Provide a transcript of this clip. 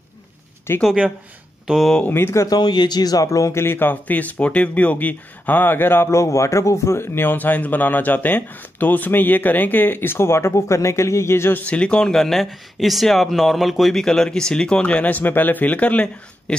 ठीक हो गया। तो उम्मीद करता हूँ ये चीज़ आप लोगों के लिए काफ़ी सपोर्टिव भी होगी। हाँ, अगर आप लोग waterproof neon science बनाना चाहते हैं तो उसमें ये करें कि इसको वाटरप्रूफ करने के लिए ये जो सिलिकॉन गन है इससे आप नॉर्मल कोई भी कलर की सिलिकॉन जो है ना इसमें पहले फिल कर लें।